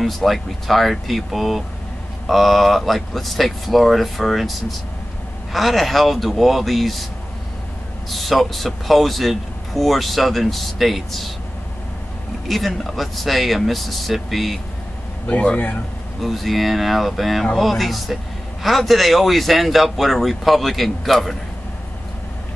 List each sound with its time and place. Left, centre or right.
0.0 s a man's voice: centre
8.1 s a man's voice: centre
12.4 s a man's voice: centre
15.2 s speech: left
16.2 s a man's voice: centre